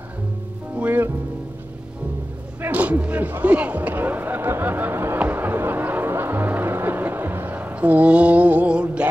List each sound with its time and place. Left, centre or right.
0.7 s speech: right
2.6 s speech: centre
5.2 s music: right